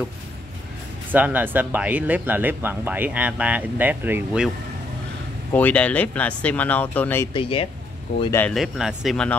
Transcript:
Sơn là sơn 7, clip là clip vặn 7, ATA Index Review. Cùi đề clip là Shimano Tony TZ, cùi đề clip là Shimano.